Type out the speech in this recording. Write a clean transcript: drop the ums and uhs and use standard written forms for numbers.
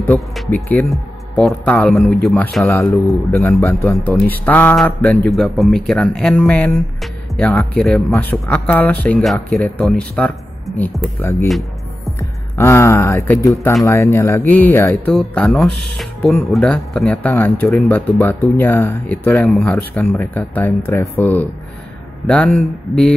Untuk bikin portal menuju masa lalu dengan bantuan Tony Stark dan juga pemikiran Ant-Man yang akhirnya masuk akal sehingga akhirnya Tony Stark ngikut lagi. Ah, kejutan lainnya lagi yaitu Thanos pun udah ternyata ngancurin batu-batunya. Itu yang mengharuskan mereka time travel. Dan di